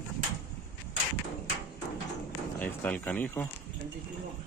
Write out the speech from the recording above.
Ahí está el canijo.